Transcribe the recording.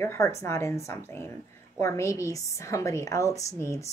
Your heart's not in something, or maybe somebody else needs